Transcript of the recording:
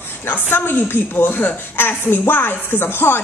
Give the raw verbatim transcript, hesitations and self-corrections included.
Now, some of you people huh, ask me why. It's because I'm hard.